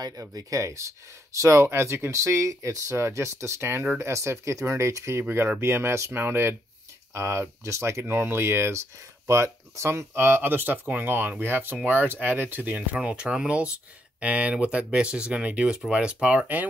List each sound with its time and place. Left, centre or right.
0.2 s speech: right
4.0 s speech: right
5.6 s speech: right
6.1 s speech: right
7.2 s speech: right
8.0 s speech: right
10.5 s speech: right
12.7 s speech: right